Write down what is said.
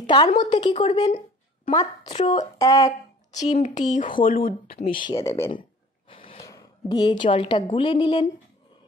তার মধ্যে কি করবেন, মাত্র এক চিমটি হলুদ মিশিয়ে দেবেন। দিয়ে জলটা গুলে নিলেন।